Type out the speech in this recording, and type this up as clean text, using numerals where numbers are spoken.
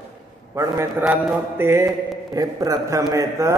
पण मित्रांनो, ते हे प्रथमेत.